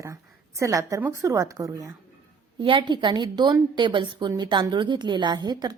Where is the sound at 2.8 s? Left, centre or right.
Right.